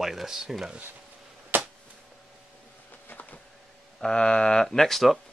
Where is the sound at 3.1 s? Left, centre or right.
Left.